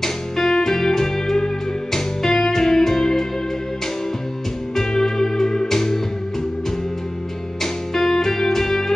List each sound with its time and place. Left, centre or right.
0.0 s music: centre
4.7 s music: centre
7.6 s music: centre